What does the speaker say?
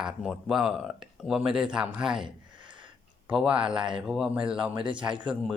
หมดว่าไม่ได้ทำให้ เพราะว่าอะไร เพราะว่าเราไม่ได้ใช้เครื่องมือ